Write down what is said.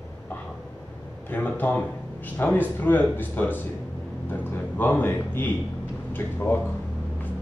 Aha. Prema tome, šta vam je struja distorzije? Dakle, vama je I, čekajte polako.